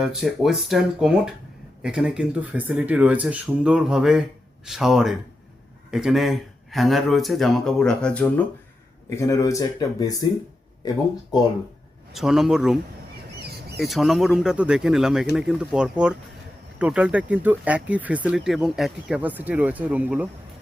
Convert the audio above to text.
হচ্ছে western commode, এখানে কিন্তু ফেসিলিটি রয়েছে সুন্দরভাবে শাওয়ারের। এখানে হ্যাঙ্গার রয়েছে জামা কাপড় রাখার জন্য। এখানে রয়েছে একটা বেসিন এবং কল। 6 নম্বর রুম, এই 6 নম্বর রুমটা তো দেখে নিলাম। এখানে কিন্তু পরপর টোটালটা কিন্তু একই ফেসিলিটি এবং একই ক্যাপাসিটি রয়েছে রুমগুলো।